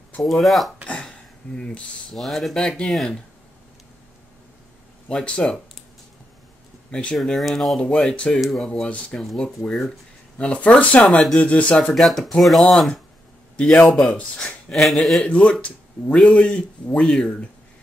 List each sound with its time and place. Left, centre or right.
0.2 s speech: centre
2.1 s speech: centre
5.0 s speech: centre
6.9 s speech: centre
7.3 s speech: centre
7.8 s speech: centre
10.3 s speech: centre
11.8 s speech: centre
13.6 s speech: centre
14.7 s speech: centre
15.2 s speech: centre